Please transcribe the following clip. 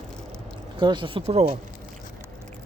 Коротше, суперова.